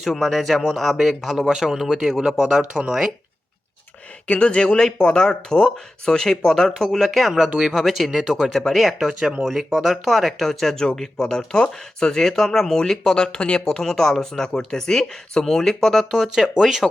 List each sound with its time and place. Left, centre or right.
0.0 s speech: centre
2.5 s speech: right
4.3 s speech: centre
16.3 s speech: centre